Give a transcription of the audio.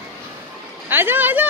आ जाओ आ जाओ।